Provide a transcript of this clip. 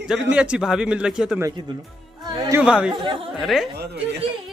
जब इतनी अच्छी भाभी मिल रखी है तो मैं क्यों दूँ? क्यों भाभी? अरे।